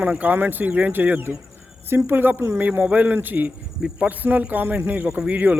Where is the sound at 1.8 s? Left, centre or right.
Right.